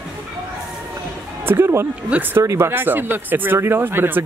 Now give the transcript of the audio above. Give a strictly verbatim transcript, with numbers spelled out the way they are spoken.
It's a good one. It's thirty bucks though. Looks it's really thirty dollars, but it's a